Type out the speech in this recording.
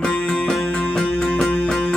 (no speech)